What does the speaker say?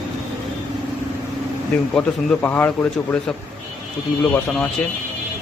দেখুন কত সুন্দর পাহাড় করেছে, উপরে সব পুতুলগুলো বসানো আছে।